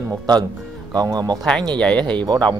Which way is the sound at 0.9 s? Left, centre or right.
Right.